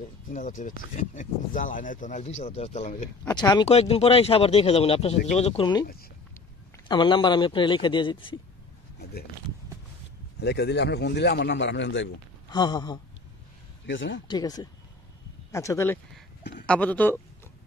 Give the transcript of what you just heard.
3000 টাকা বেচছি, জ্বালায় নাই তো, নাহলে 20,000 টাকা বেচতাম। আচ্ছা, আমি কয়েকদিন পরে এসে আবার দেখে যাবো না, আপনার সাথে যোগাযোগ করুন। আমার নাম্বার আমি আপনার লেখা দিয়ে দিতেছি। লেখা দিলে আপনি ফোন দিলে আমার নাম্বার আপনার যাইব। হ্যাঁ হ্যাঁ হ্যাঁ, ঠিক আছে না? ঠিক আছে। আচ্ছা, তাহলে আপাতত।